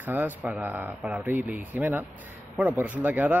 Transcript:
Para Abril y Jimena. Bueno, pues resulta que ahora